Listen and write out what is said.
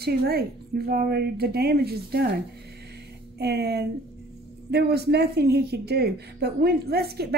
Too late. You've already, the damage is done. And there was nothing he could do. But let's get back.